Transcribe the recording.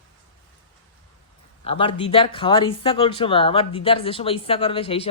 আমার দিদার খাওয়ার ইচ্ছা কোন সময়, আমার দিদার যে সময় ইচ্ছা করবে সেই সময়।